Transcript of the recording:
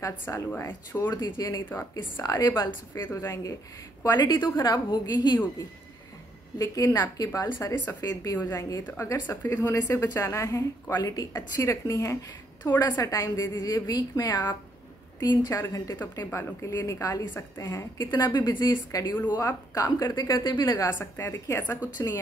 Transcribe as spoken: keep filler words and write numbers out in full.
आध साल हुआ है, छोड़ दीजिए, नहीं तो आपके सारे बाल सफ़ेद हो जाएंगे। क्वालिटी तो ख़राब होगी ही होगी, लेकिन आपके बाल सारे सफ़ेद भी हो जाएंगे। तो अगर सफ़ेद होने से बचाना है, क्वालिटी अच्छी रखनी है, थोड़ा सा टाइम दे दीजिए। वीक में आप तीन चार घंटे तो अपने बालों के लिए निकाल ही सकते हैं। कितना भी बिजी स्केड्यूल हो, आप काम करते करते भी लगा सकते हैं। देखिए ऐसा कुछ नहीं है।